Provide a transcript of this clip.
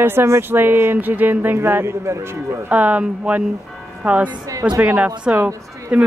There's some rich lady and she didn't think that one palace was big enough, so they moved.